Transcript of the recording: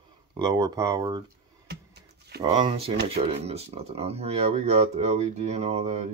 Lower powered. I'm gonna see, make sure I didn't miss nothing on here. Yeah, we got the LED and all that.